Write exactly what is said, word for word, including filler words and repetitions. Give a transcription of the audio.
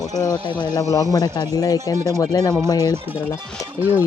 Photo ಟೈಮಲ್ಲೆಲ್ಲ vlog ಮಾಡೋಕ್ಕಾಗಲಿಲ್ಲ, ಏಕೆಂದರೆ ಮೊದಲೇ ನಮ್ಮಮ್ಮ ಹೇಳ್ತಿದ್ರಲ್ಲ, ಅಯ್ಯೋ.